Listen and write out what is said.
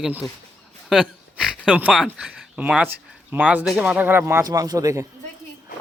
কিন্তু মাছ মাছ মাছ দেখে মাথা খারাপ, মাছ মাংস দেখে। দেখি।